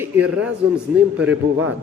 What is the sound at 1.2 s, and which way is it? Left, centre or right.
Speech, right.